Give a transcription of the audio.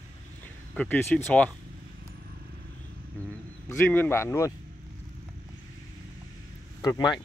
Cực kỳ xịn sò. Zin nguyên bản luôn. Cực mạnh.